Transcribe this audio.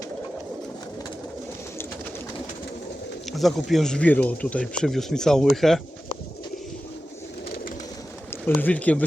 Zakupiłem żwiru, tutaj przywiózł mi całą łychę. Żwirkiem.